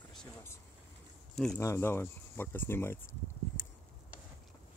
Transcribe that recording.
Красиво. Не знаю, давай, пока снимается.